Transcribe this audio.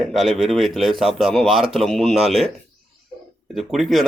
காலை வெறும் வயிற்றுல சாப்பிடாம வாரத்தில் 3 நாள் இது குடிக்க.